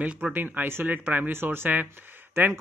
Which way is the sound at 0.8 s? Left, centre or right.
Right.